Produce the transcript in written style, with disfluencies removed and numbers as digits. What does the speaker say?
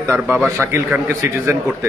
তার বাবা শাকিল খানকে সিটিজেন করতে।